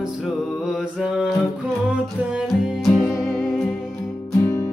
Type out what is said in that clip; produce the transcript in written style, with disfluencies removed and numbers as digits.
रोज आँखों तले।